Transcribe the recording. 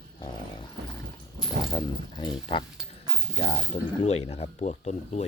ตาท่านให้พัก หญ้าต้นกล้วยนะครับ พวกต้นกล้วย